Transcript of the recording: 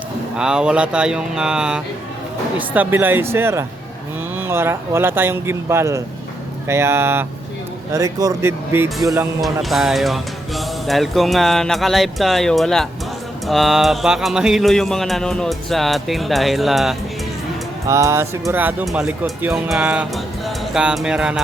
Wala tayong stabilizer. Wala tayong gimbal. Kaya recorded video lang muna tayo. Dahil kung naka-live tayo, wala. Baka mahilo yung mga nanonood sa atin dahil sigurado malikot yung camera.